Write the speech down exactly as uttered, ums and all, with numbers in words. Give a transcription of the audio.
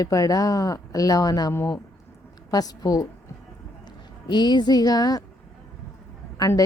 సరిపడా లవణము, పసుపు. ఈజీగా. అండ్.